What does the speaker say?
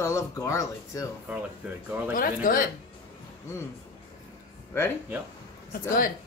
I love garlic too. Garlic good. Garlic, Oh, that's vinegar. Good. Ready? Yep. That's good.